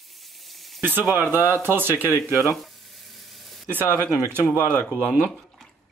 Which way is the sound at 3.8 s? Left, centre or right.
Right.